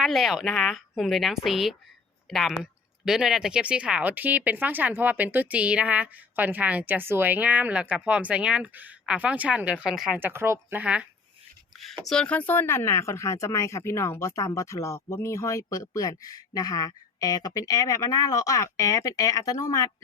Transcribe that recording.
แล้วนะคะหุ้มด้วยหนังสี ดำเดินด้วยด้ายตะเข็บสีขาวที่เป็นฟังก์ชันเพราะว่าเป็นตัว G นะคะ ค่อนข้างจะสวยงามแล้วก็พร้อมใช้งานฟังก์ชันก็ค่อนข้างจะครบนะคะ ส่วนคอนโซลด้านหน้าค่อนข้างจะใหม่ค่ะพี่น้องบ่ซ้ำบ่ถลอกบ่มีห้อยเปื้อเปื้อนนะคะแอร์ก็เป็นแอร์แบบอนาล็อกแอร์เป็นแอร์อัตโนมัติ